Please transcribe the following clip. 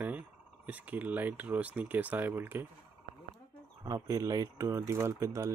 हैं इसकी लाइट रोशनी कैसा है बोल के। आप ये लाइट दीवार पे डालने।